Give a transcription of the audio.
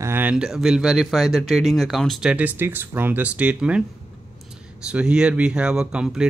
And we'll verify the trading account statistics from the statement. So here we have a complete